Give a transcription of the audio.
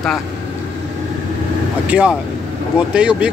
Tá. Aqui, ó, botei o bico.